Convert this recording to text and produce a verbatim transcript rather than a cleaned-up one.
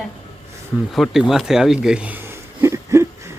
ખોટી માથે આવી ગઈ.